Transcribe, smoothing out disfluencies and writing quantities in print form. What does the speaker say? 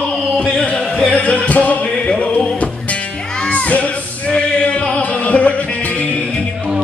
In a desert tornado, set sail on a hurricane.